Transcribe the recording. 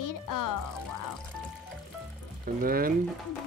Oh, wow. And then.